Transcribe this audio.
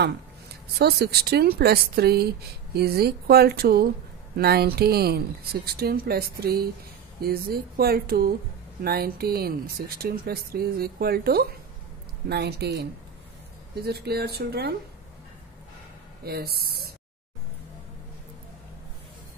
So 16 plus 3 is equal to 19. 16 plus 3 is equal to 19. 16 plus 3 is equal to 19. Is it clear, children? Yes.